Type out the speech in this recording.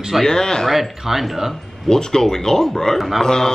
It's like bread, kind of. What's going on, bro?